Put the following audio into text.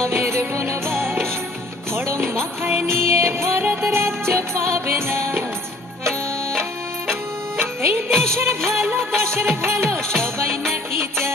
রামের বনবাস, খড়ম মাথায় নিয়ে ভরত রাজ্য পাবে না। এই দেশের ভালো দশের ভালো সবাই নাকি চায়।